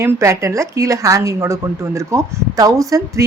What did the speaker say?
பேட்டர்னில் கீழே ஹேங்கிங்கோட கொண்டு வந்திருக்கோம். 1300.